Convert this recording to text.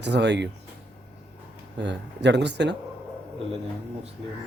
സഹായിക്കും. ചേട്ടൻ ക്രിസ്ത്യനാ? അല്ല, ഞാൻ മുസ്ലിം.